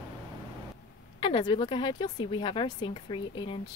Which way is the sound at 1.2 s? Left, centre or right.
Centre.